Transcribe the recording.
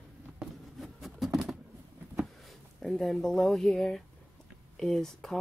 And then below here is